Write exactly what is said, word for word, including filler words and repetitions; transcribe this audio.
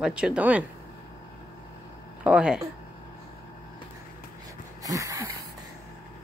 What you doing, Jorge?